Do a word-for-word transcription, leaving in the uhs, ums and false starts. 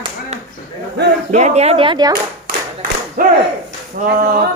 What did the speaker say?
เดี๋ยวเดี๋ยวเดี๋ยวเดี๋ยว เฮ้ย